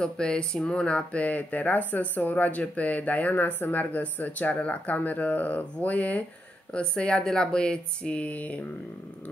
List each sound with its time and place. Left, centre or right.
0.0 s speech: centre
6.7 s speech: left